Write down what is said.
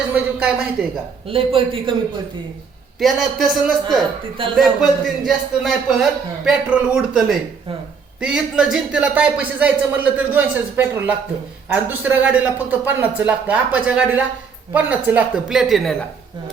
म्हणजे काय माहिती आहे का? लय पळती, कमी पळती. त्याला तसं नसतं. हा, ते त्याला लय पळतीन जास्त नाही पळत, पेट्रोल उडतं लय. ते इथनं जिंतीला तायपाशी जायचं म्हणलं तरी 200चं पेट्रोल लागतं आणि दुसऱ्या गाडीला फक्त 50चं लागतं. आपाच्या गाडीला 50चं लागतं प्लेटिनाला.